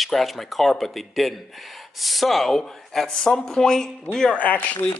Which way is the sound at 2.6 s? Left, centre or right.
Centre.